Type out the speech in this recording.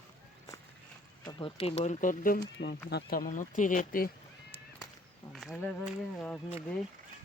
તો ભટ્ટી બંધ કરી દઉં, માથામાં નથી રહેતી. ભલે રહીએ રાજને બે.